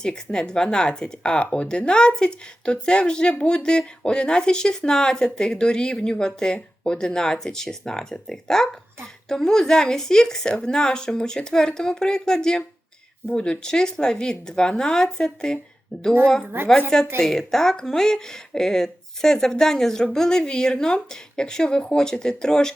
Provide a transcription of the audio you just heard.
Х не 12, а 11, то це вже буде 11 шістнадцятих дорівнювати 11 шістнадцятих, так? Так. Тому замість х в нашому четвертому прикладі будуть числа від 12 до 20. Так, ми це завдання зробили вірно. Якщо ви хочете трошки